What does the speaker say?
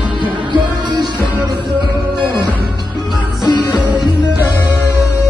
והקודש ברוך הוא מצילנו.